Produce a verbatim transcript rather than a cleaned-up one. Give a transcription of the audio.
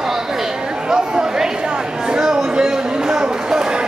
Another one, Galen. Another one. Go.